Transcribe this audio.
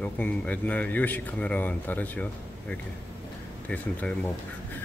조금 옛날 UC 카메라와는 다르죠. 이렇게 되어 있습니다. 뭐.